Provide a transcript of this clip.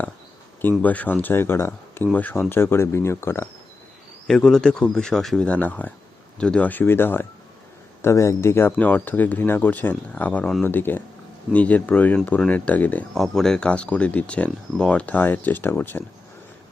কিংবা সঞ্চয় করা কিংবা সঞ্চয় করে বিনিয়োগ করা, এগুলোতে খুব বেশি অসুবিধা না হয়। যদি অসুবিধা হয় তবে একদিকে আপনি অর্থকে ঘৃণা করছেন, আবার অন্যদিকে নিজের প্রয়োজন পূরণের তাগিদে অপরের কাজ করে দিচ্ছেন বা অর্থ আয়ের চেষ্টা করছেন।